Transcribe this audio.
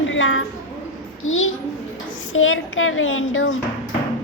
சேர்க்க வேண்டும்.